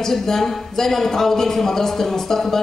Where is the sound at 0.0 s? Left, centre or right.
Centre.